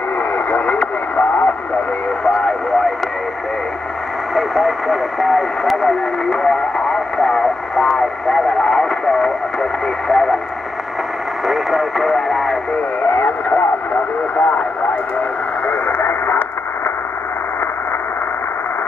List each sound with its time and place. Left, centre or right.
0.5 s radio: left
2.4 s radio: centre
4.4 s radio: centre
11.4 s radio: centre
12.7 s radio: left